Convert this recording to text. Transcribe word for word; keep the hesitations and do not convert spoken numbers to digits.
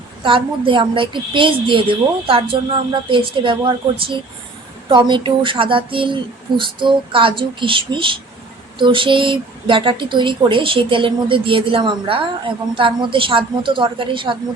তার মধ্যে আমরা একটি পেস্ট দিয়ে দেব। তার জন্য আমরা পেস্টে ব্যবহার করছি টমেটো, সাদা তিল, পোস্ত, কাজু, কিশমিশ। তো সেই ব্যাটারটি তৈরি করে সেই তেলের মধ্যে দিয়ে দিলাম আমরা, এবং তার মধ্যে স্বাদ মতো, তরকারির স্বাদ মতো।